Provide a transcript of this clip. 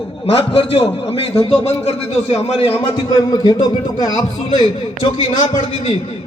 માફ કરજો, અમે ધંધો બંધ કરી દીધો છે, અમારી આમાંથી કોઈ અમે ઘેટો ભેટો કઈ આપશું નહીં. ચોખ્ખી ના પાડી દીધી.